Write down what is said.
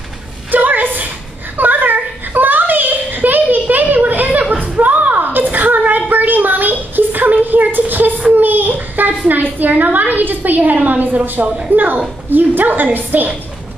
Doris! Mother! Mommy! Baby, baby, what is it? What's wrong? It's Conrad Birdie, Mommy. He's coming here to kiss me. That's nice, dear. Now, why don't you just put your head on Mommy's little shoulder? No, you don't understand.